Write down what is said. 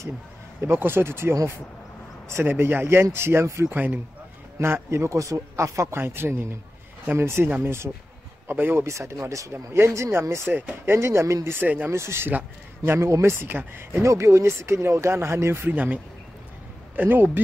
Mu. Yɛbɛkɔ so atutu yɛn ho fo sɛnea ɛbɛyɛ a yɛnkyea mfiri kwan no mu na yɛbɛkɔ so afa kwan tenenee no mu. Na menim sɛ Nyame nso ɔbɛyɛ wɔ bisade na ɔde so de ma. Yɛngye Nyame sɛ, yɛngye Nyame ndi sɛ Nyame nso hyira. Nyame ɔma sika. Ɛnyɛ obi a ɔnyɛ sika nyinaa wɔ Ghana ha na ɛmfiri Nyame. Ɛnyɛ obi.